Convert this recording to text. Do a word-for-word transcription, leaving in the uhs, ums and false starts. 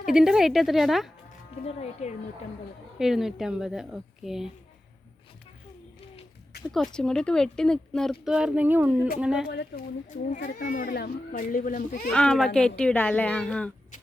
ഇതിന്റെ റേറ്റ് എത്രയാടാ? ഇതിന്റെ റേറ്റ് എഴുന്നൂറ്റമ്പത്. എഴുന്നൂറ്റമ്പത്, ഓക്കെ. കുറച്ചും കൂടിയൊക്കെ വെട്ടി നി- നിർത്തുമായിരുന്നെങ്കിൽ ഇങ്ങനെ പോലെ തൂങ്ങി തൂങ്ങി കിടക്കണ മോഡലാണ്, വള്ളി പോലെ നമുക്ക്. ആ, കയറ്റി വിടാം അല്ലേ? ആ ആ.